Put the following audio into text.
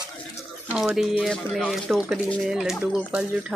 और ये अपने टोकरी में लड्डू गोपाल जी उठा।